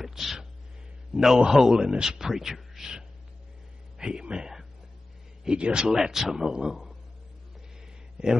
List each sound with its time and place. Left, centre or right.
0.0 s a sound: centre
1.1 s a man's voice: centre
4.0 s speech: right
5.9 s speech: centre